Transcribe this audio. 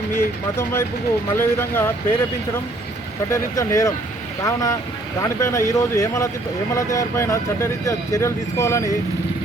మీ మతం వైపుకు మళ్ళీ విధంగా ప్రేరేపించడం చట్టరీత్యా నేరం. కావున దానిపైన ఈరోజు హేమలత గారి పైన చట్టరీత్యా చర్యలు తీసుకోవాలని.